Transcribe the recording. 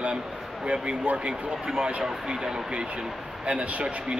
We have been working to optimize our fleet allocation and as such been